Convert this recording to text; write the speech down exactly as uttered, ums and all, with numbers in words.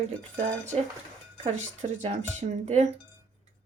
Böyle güzelce karıştıracağım şimdi.